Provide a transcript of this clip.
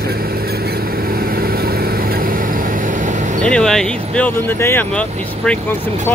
Anyway, he's building the dam up. He's sprinkling some